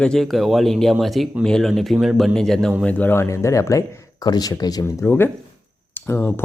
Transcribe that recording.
છે કે ઓલ ઇન્ડિયામાંથી મેલ અને ફિમેલ બંને જાતના ઉમેદવારો આની અંદર એપ્લાય કરી શકે છે મિત્રો, ઓકે.